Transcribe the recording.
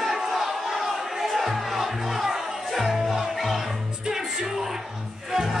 Step short!